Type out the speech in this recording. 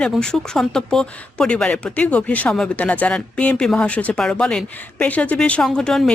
এবং শোক সন্তপ্ত পরিবারের প্রতি গভীর সমবেদনা জানান। বিএনপি মহাসচিব আরও বলেন, পেশাজীবী সংগঠন।